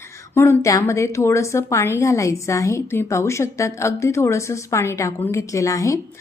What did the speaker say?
म्हणून त्यामध्ये थोडंसं पाणी घालायचं आहे. तुम्ही पाहू शकतात, अगदी थोडंसंच पाणी टाकून घेतलेलं आहे.